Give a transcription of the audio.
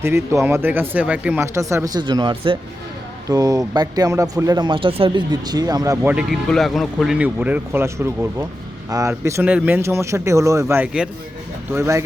তো আমাদের কাছে বাইকটি মাস্টার সার্ভিসের জন্য আসছে। তো বাইকটি আমরা ফুললি একটা মাস্টার সার্ভিস দিচ্ছি। আমরা বডি কিটগুলো এখনও খুলিনি, উপরের খোলা শুরু করব। আর পেছনের মেন সমস্যাটি হলো ওই বাইকের। তো ওই বাইকের।